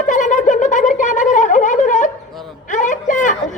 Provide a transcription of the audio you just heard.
চালানোর জন্য তাদেরকে আমাদের অনুরোধ। আরেকটা।